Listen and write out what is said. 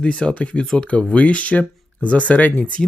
вище за середні ціни.